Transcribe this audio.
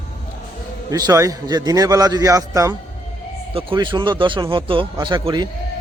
বিষয় যে দিনের বেলা যদি আসতাম তো খুবই সুন্দর দর্শন হতো আশা করি।